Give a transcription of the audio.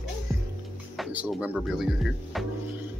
Nice little memorabilia here.